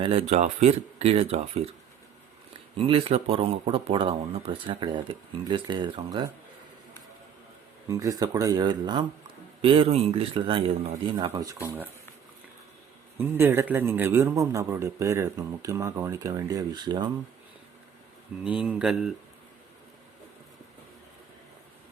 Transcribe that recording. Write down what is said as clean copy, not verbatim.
மேலே ஜாஃபிர், கீழே ஜாஃபிர். இங்கிலீஷில் போகிறவங்க கூட போடலாம், ஒன்றும் பிரச்சனை கிடையாது. இங்கிலீஷில் எழுதுகிறவங்க இங்கிலீஷில் கூட எழுதலாம். பேரும் இங்கிலீஷில் தான் எழுதணும், அதையும் ஞாபகம் வச்சுக்கோங்க. இந்த இடத்துல நீங்கள் விரும்பும் நபருடைய பேர் எழுதணும். முக்கியமாக கவனிக்க வேண்டிய விஷயம், நீங்கள்.